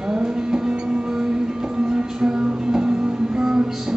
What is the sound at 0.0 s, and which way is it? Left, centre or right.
Music, centre.